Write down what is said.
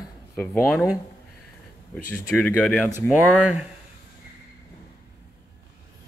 For vinyl, which is due to go down tomorrow.